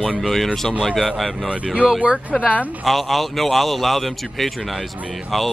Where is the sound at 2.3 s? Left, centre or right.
Centre.